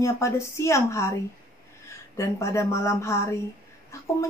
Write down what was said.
Pada siang hari, dan pada malam hari aku.